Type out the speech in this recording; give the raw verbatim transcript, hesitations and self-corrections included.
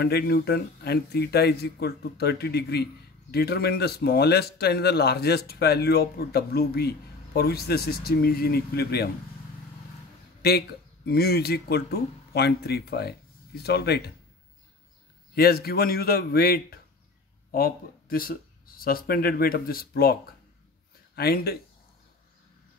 Hundred Newton and theta is equal to thirty degree. Determine the smallest and the largest value of W B for which the system is in equilibrium. Take mu is equal to zero point three five. It's all right. He has given you the weight of this suspended weight of this block and.